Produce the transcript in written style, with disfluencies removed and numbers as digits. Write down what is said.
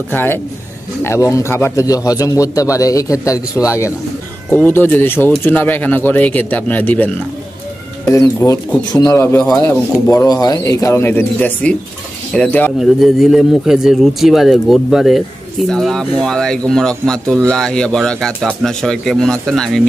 খায় এবং খাবারটা যদি হজম করতে পারে, এক্ষেত্রে আর কিছু লাগে না। কবুতর যদি সবুজ চুনা পায়খানা করে, এক্ষেত্রে আপনারা দিবেন না। গ্রোথ খুব সুন্দরভাবে হয় এবং খুব বড় হয়, এই কারণে এটা দিতেছি। এটা দেওয়া দিলে মুখে যে রুচি বাড়ে, গ্রোথ বাড়ে। আসসালামু আলাইকুম রহমতুল্লাহি বারাকাতুহু। আপনার সবাই কেমন আছেন? আমি